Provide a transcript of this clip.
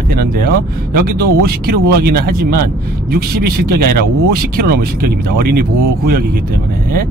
되는데요. 여기도 50km 구간이기는 하지만 60이 실격이 아니라 50km 넘은 실격입니다. 어린이 보호구역이기 때문에.